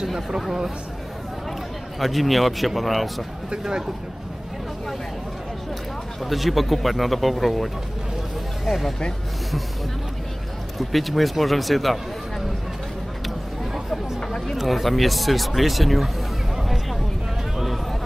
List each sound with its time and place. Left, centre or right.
2.0 s speech: centre
3.6 s speech: centre
6.2 s speech: centre
10.8 s speech: centre
14.5 s speech: centre